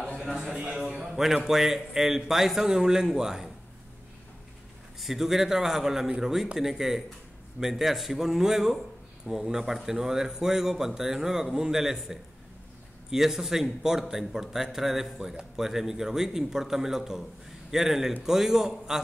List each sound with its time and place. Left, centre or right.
0.5 s speech: right
0.7 s a man's voice: centre
5.0 s a man's voice: centre